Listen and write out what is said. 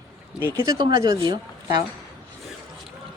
দেখেছো তোমরা যদিও, তাও।